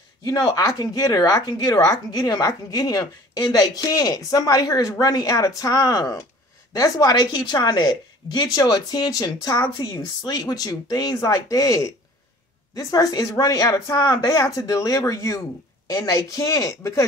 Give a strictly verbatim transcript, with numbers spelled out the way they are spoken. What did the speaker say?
You know, I can get her, I can get her, I can get him, I can get him. And they can't. Somebody here is running out of time. That's why they keep trying to get your attention, talk to you, sleep with you, things like that. This person is running out of time. They have to deliver you, and they can't because